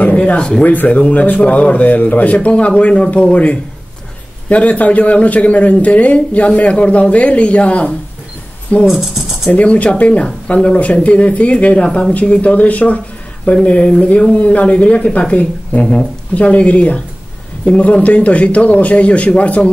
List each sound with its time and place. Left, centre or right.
0.0 s speech: left
0.7 s a man's voice: left
8.8 s speech: centre
9.5 s a man's voice: left
12.1 s a man's voice: left
15.8 s a man's voice: centre